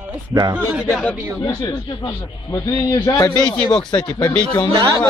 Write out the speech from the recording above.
Да. Я тебя побью. Слышишь? Смотри, не жарь. Побейте его, кстати, побейте, он виноват.